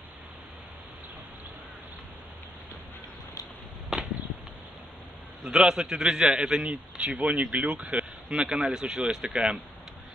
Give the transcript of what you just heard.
Здравствуйте, друзья! Это ничего не глюк. На канале случилась такая